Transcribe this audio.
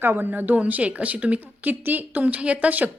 51, 201 अशी तुम्ही किती तुमच्या यथाशक्ती.